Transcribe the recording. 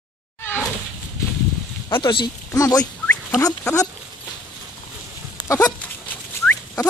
Hi, Tosi. Come on, boy. Hop, hop, hop, hop. Hop, hop. Hop, hop.